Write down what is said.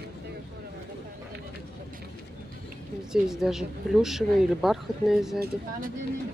Здесь даже плюшевые или бархатные сзади.